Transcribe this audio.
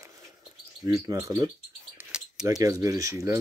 Buyurtma qilib zakaz berishinglar.